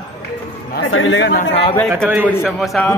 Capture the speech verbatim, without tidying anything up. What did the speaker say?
नाश्ता मिलेगा, नाश्ता। कचौरी, समोसा।